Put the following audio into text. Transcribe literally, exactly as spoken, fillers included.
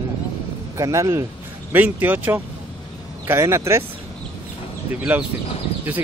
Canal veintiocho, cadena tres de Villa Austin. Yo soy